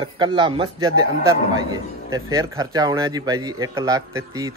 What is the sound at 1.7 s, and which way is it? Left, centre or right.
A man's voice, centre.